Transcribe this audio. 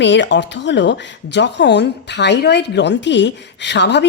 এর অর্থ হলো যখন থাইরয়েড গ্রন্থি স্বাভাবিক।